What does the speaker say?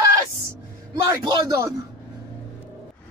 Yes! Mike Brandon!